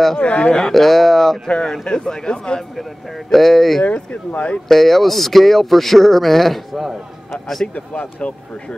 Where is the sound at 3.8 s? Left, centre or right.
Left.